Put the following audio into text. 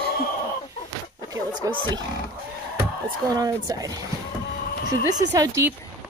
Okay, let's go see what's going on outside. So this is how deep